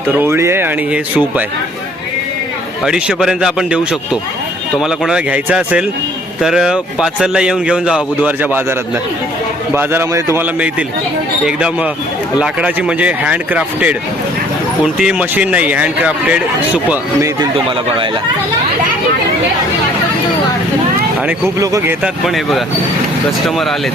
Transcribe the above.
तर रोवळी आहे आणि हे सूप आहे. 250पर्यंत आपण देऊ शकतो. तुम्हाला कोणाला घ्यायचं असेल तर पाचलला येऊन घेऊन जावा बुधवारच्या बाजारातनं. बाजारामध्ये तुम्हाला मिळतील एकदम लाकडाची, म्हणजे हँडक्राफ्टेड, कोणतीही मशीन नाही, हँडक्राफ्टेड सुप मिळतील तुम्हाला बघायला. आणि खूप लोक घेतात पण. हे बघा, कस्टमर आलेत.